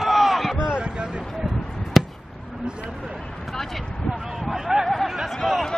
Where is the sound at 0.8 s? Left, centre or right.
Right.